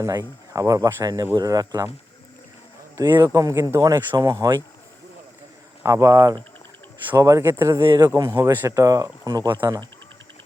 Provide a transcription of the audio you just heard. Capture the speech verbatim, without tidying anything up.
নাই, আবার বাসায় এনে ভরে রাখলাম। তো এরকম কিন্তু অনেক সময় হয়। আবার সবার ক্ষেত্রে যে এরকম হবে সেটা কোনো কথা না।